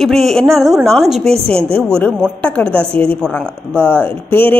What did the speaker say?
இப்படி என்ன ஆகுது, ஒரு 4-5 பேர் சேர்ந்து ஒரு மொட்டை கடுதாசி எழுதி போடுறாங்க. பேரே.